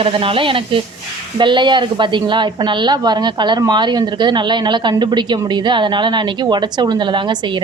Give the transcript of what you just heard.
இருக்கிறதுனால எனக்கு வெள்ளையாக இருக்குது பார்த்தீங்களா. இப்போ நல்லா பாருங்கள், கலர் மாறி வந்திருக்குது. நல்லா என்னால் கண்டுபிடிக்க முடியுது. அதனால் நான் இன்றைக்கி உடச்ச உளுந்தில் தாங்க செய்கிறேன்.